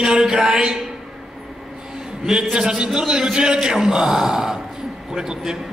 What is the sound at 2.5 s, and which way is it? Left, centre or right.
A man's voice, right.